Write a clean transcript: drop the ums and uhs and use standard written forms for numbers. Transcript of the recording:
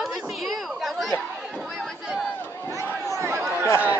It was you. Was it? Wait, was it?